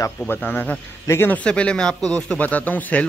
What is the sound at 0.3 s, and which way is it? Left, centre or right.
Speech, left.